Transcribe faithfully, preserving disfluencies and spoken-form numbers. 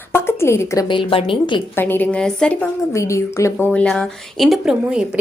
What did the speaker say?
பக்கத்தில் இருக்கிற பெல் பட்டனையும் கிளிக் பண்ணிடுங்க. சரி வாங்க வீடியோக்குள்ளே போகலாம். இந்த ப்ரோமோ எப்படி